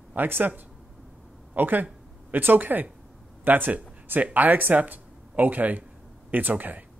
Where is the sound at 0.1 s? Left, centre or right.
Right.